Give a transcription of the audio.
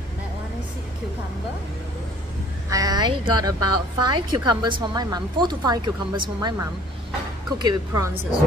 That one is cucumber. I got about 5 cucumbers for my mom, 4 to 5 cucumbers for my mom. Cook it with prawns as well.